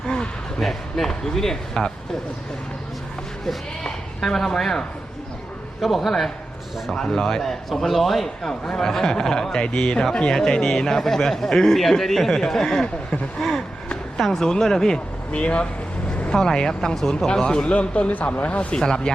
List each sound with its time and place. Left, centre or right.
0.6 s a man's voice: centre
4.4 s a man's voice: centre
5.8 s a man's voice: centre
6.9 s a man's voice: centre
13.4 s a man's voice: centre
15.3 s speech: left
16.3 s a man's voice: centre
18.1 s speech: left
18.8 s speech: centre